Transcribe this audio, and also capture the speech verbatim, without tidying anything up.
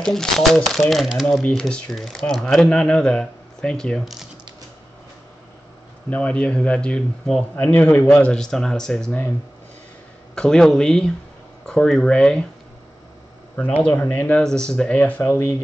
Second tallest player in M L B history. Wow, I did not know that. Thank you. No idea who that dude... Well, I knew who he was. I just don't know how to say his name. Khalil Lee, Corey Ray, Ronaldo Hernandez. This is the A F L League.